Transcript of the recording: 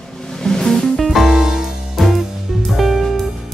(no speech)